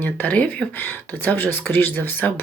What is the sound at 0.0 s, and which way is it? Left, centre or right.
Speech, left.